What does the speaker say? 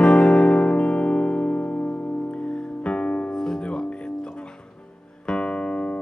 それでは。